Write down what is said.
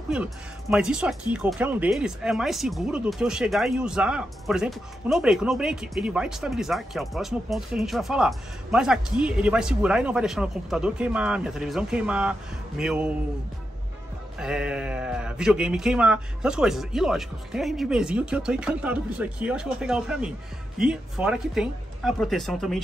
Tranquilo. Mas isso aqui, qualquer um deles, é mais seguro do que eu chegar e usar, por exemplo, o NoBreak. O NoBreak, ele vai te estabilizar, que é o próximo ponto que a gente vai falar. Mas aqui, ele vai segurar e não vai deixar meu computador queimar, minha televisão queimar, meu videogame queimar, essas coisas. E lógico, tem um RGBzinho que eu tô encantado por isso aqui, eu acho que eu vou pegar um pra mim. E fora que tem a proteção também.